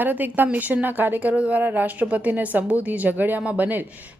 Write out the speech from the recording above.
ભારત એકતા મિશનના કાર્યકરો દ્વારા રાષ્ટ્રપતિને સંબોધી ઝઘડિયામાં બનેલ.